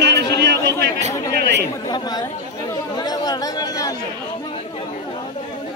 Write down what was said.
सूर्या बघूया काय जाईल.